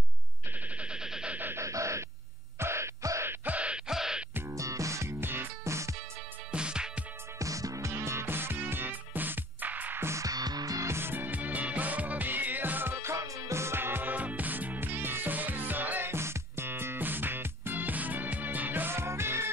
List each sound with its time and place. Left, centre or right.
0.7 s a sound: centre
1.5 s a sound: right
2.6 s music: right
3.4 s music: right
4.5 s music: right
5.2 s music: right
5.6 s music: right
6.5 s music: centre
7.3 s music: right
10.2 s music: right
10.9 s music: right
13.1 s music: right
16.1 s music: right